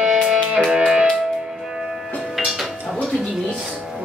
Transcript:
А вот и Денис.